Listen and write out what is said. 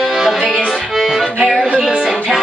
The biggest parakeets in town.